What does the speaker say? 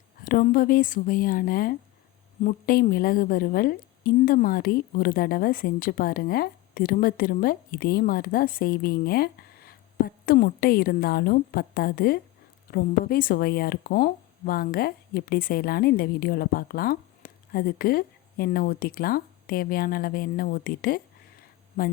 ரொம்பவே சுவையான முட்டை மிளகு வறுவல் இந்த மாதிரி ஒரு தடவை செஞ்சு பாருங்கள். திரும்ப திரும்ப இதே மாதிரி தான் செய்வீங்க. 10 முட்டை இருந்தாலும் பத்தாது, ரொம்பவே சுவையாக இருக்கும். வாங்க எப்படி செய்யலான்னு இந்த வீடியோவில் பார்க்கலாம். அதுக்கு எண்ணெய் ஊற்றிக்கலாம். தேவையான அளவு எண்ணெய் ஊற்றிட்டு.